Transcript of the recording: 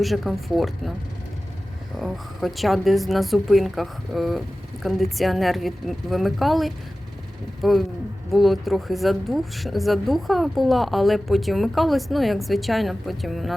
Дуже комфортно. Хоча десь на зупинках кондиціонер вимикали, було трохи задуха була, але потім вмикалось, ну, як звичайно, потім у нас.